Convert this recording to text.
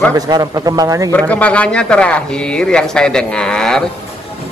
Sampai sekarang perkembangannya gimana? Perkembangannya terakhir yang saya dengar,